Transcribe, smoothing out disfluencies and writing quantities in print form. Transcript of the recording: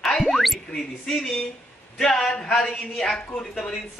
Aidil Fikrie di sini dan hari ini aku ditemenin.